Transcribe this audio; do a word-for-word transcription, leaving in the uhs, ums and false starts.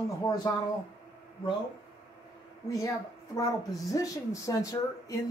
The horizontal row. We have throttle position sensor in